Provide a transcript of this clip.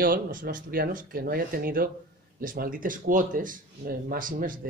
No solo asturianos, que no haya tenido les maldites cuotes máximes.